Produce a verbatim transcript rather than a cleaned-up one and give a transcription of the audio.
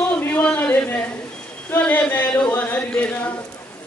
Mi wana leme, lo leme lo wana lena.